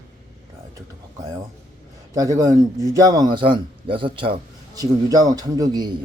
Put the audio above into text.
자, 이쪽도 볼까요? 자, 지금 유자망 어선 6척, 지금 유자망 참조기.